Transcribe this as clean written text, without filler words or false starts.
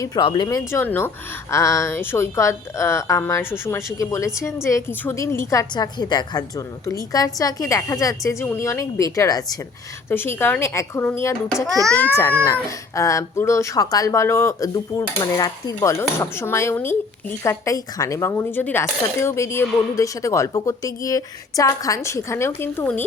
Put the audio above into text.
প্রবলেমের জন্য সৈকত আমার শ্বশুরমশাইকে বলেছেন যে কিছুদিন লিকার চা খেয়ে দেখার জন্য। তো লিকার চা খেয়ে দেখা যাচ্ছে যে উনি অনেক বেটার আছেন। তো সেই কারণে এখন উনি আর দুধ চা খেতেই চান না। পুরো সকাল বলো, দুপুর মানে রাত্রির বলো, সবসময় উনি লিকারটাই খান। এবং উনি যদি রাস্তাতেও বেরিয়ে বন্ধুদের সাথে গল্প করতে গিয়ে চা খান, সেখানেও কিন্তু উনি।